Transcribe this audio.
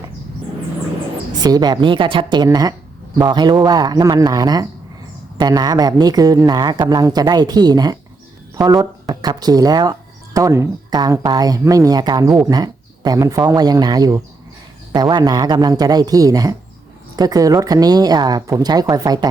สีแบบนี้ก็ชัดเจนนะฮะ บอกให้รู้ว่าน้ำมันหนานะฮะ แต่หนาแบบนี้คือหนากำลังจะได้ที่นะฮะ เพราะรถขับขี่แล้วต้นกลางปลายไม่มีอาการวูบนะฮะ แต่มันฟ้องว่ายังหนาอยู่ แต่ว่าหนากำลังจะได้ที่นะฮะ ก็คือรถคันนี้ผมใช้คอยไฟแต่ง